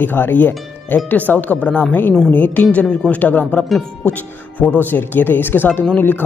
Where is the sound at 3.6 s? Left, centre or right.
Centre.